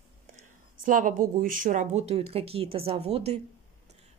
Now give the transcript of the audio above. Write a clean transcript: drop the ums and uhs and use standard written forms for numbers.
Слава богу, еще работают какие-то заводы.